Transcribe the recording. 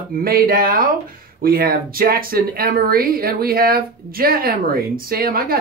Madow. We have Jackson Emery, and we have Jet Emery. And Sam, I got